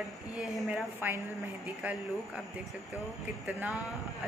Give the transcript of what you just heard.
ये है मेरा फाइनल मेहंदी का लुक, आप देख सकते हो कितना।